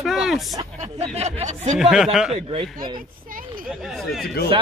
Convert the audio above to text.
Face. Simba is actually a great name. It's a girl.